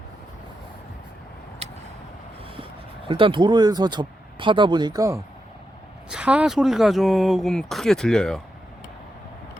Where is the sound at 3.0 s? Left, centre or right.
Right; by 8.4 s centre.